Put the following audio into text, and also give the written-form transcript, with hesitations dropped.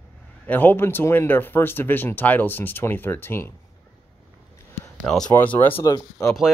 and hoping to win their first division title since 2013. Now, as far as the rest of the